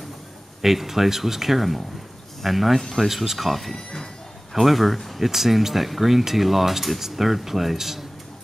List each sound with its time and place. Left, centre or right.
0.6 s speech: centre
3.7 s a sound: left
4.6 s speech: centre